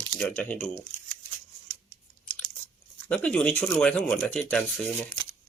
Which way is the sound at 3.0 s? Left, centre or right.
Centre.